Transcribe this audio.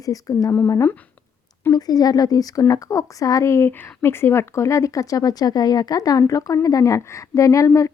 తీసుకుందాము మనం. మిక్సీ జార్లో తీసుకున్నాక ఒకసారి మిక్సీ పట్టుకోవాలి. అది కచ్చాపచ్చాగా అయ్యాక దాంట్లో కొన్ని ధనియాలు మీరు.